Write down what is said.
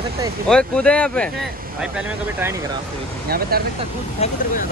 ओए कूदे यहाँ पे। भाई पहले मैं कभी ट्राई नहीं करा यहाँ पे तैर सकता, कूद फेंक उधर को।